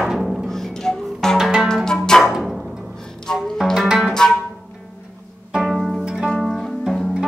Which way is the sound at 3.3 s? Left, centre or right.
Centre.